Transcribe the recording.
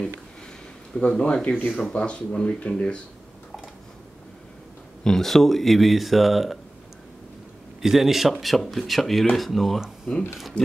Because no activity from past 1 week, 10 days. So if it's is there any sharp areas? No. Hmm?